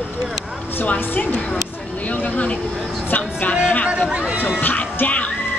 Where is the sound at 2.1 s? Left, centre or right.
Left.